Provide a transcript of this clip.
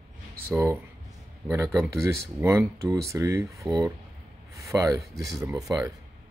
So I'm gonna come to this 1, 2, 3, 4, 5. This is number 5.